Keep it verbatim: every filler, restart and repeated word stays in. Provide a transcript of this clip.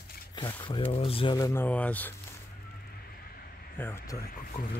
Kakva je ovo zelena oaza. Evo, to je kukuruz.